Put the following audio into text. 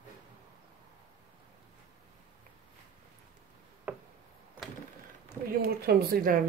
Yumurtamızı ilave